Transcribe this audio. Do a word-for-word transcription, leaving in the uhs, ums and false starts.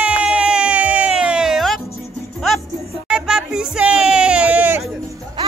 Hop, hop. Hai, papise!